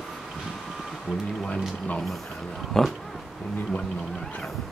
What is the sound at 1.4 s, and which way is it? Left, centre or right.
Speech, left.